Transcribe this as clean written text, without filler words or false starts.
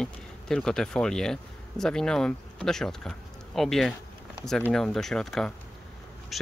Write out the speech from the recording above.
Tylko te folie zawinąłem do środka. Obie zawinąłem do środka.